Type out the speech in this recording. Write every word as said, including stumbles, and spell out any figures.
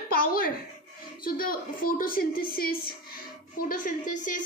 Power. So the photosynthesis, photosynthesis.